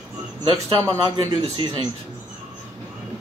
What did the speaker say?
Next time I'm not going to do the seasonings.